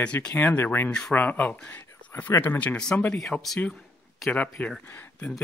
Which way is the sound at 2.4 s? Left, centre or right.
Left.